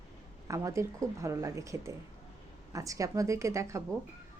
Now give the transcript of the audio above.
আমাদের খুব ভালো লাগে খেতে। আজকে আপনাদেরকে দেখাবো।